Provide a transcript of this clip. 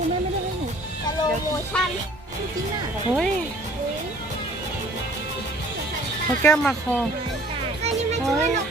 Slow motion เฮ้ย นกแก้วมาคอ อันนี้ไม่ใช่นก